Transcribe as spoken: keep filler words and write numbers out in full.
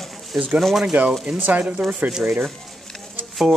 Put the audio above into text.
Is gonna wanna go inside of the refrigerator for